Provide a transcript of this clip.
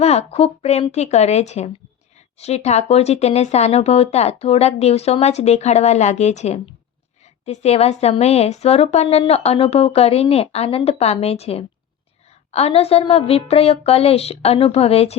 ખૂબ પ્રેમથી કરે છે. શ્રી ઠાકોરજી તેને સાનુભવતા થોડાક દિવસોમાં જ દેખાડવા લાગે છે. તે સેવા સમયે સ્વરૂપાનંદનો અનુભવ કરીને આનંદ પામે છે. અનસરમાં વિપ્રય કલેશ અનુભવે છે.